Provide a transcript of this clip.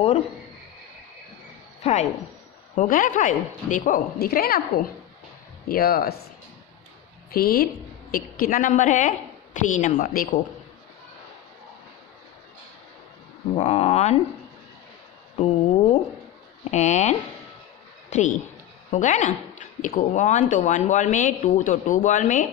5 हो गया ना 5, देखो दिख रहे हैं ना आपको, यस। फिर एक कितना नंबर है, 3 नंबर, देखो 1 2 एंड 3 हो गया ना। देखो 1 तो 1 बॉल में, 2 तो 2 बॉल में।